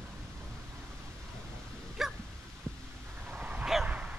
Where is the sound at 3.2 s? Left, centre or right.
Centre.